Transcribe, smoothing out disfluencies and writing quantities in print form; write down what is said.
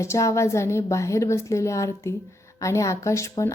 त्याच्या आवाजाने बाहेर बसलेल्या आरती आणि आकाश पण.